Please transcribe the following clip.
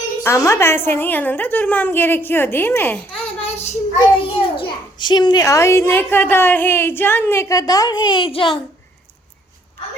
Ama ben senin yanında durmam gerekiyor, değil mi? Yani ben şimdi giyeceğim. Şimdi ay ne kadar heyecan, ne kadar heyecan.